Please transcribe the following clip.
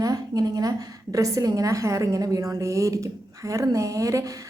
ഇങ്ങനെ ഇങ്ങനെ ഡ്രസ്സിലിങ്ങനെ ഹെയർ ഇങ്ങനെ വീണുകൊണ്ടേയിരിക്കും. ഹെയർ നേരെ.